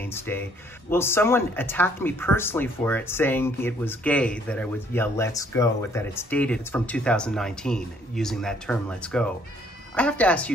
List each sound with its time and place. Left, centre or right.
0.0 s speech: centre